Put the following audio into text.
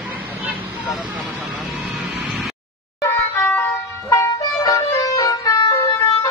Secara bersama-sama.